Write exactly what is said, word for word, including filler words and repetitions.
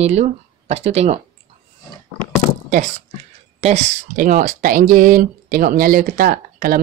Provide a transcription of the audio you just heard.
Dulu, lepas tu tengok. Test. Test, tengok start engine, tengok menyala ke tak. Kalau